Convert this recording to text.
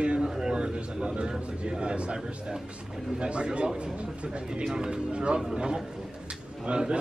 Or there's another Cybersteps. Normal.